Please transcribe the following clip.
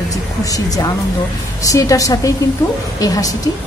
যে খুশি, যে আনন্দ, সেটার সাথেই কিন্তু এই হাসিটি।